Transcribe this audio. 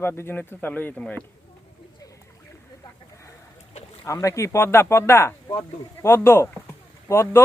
বা দুজনে তো তাহলে তোমরা আমরা কি পদ্মা পদ্মা পদ্ম পদ্ম।